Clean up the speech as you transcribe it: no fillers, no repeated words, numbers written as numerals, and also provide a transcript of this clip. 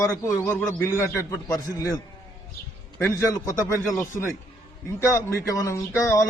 వరకు ఎవరు కూడా బిల్లు కట్టేటువంటి పరిస్థితి లేదు. పెన్షన్లు, కొత్త పెన్షన్లు వస్తున్నాయి. ఇంకా మీకు ఏమైనా ఇంకా కావాలంటే.